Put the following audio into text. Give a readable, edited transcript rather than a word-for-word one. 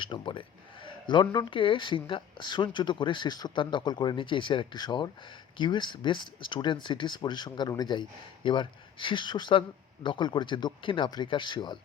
নম্বরে। লন্ডনকে সিংহাসনচ্যুত করে শীর্ষস্থান দখল করে নিয়েছে এশিয়ার একটি শহর। QS best student সিটিজ পরিসংখ্যান অনুযায়ী এবার শীর্ষস্থান দখল করেছে দক্ষিণ আফ্রিকার সিওল।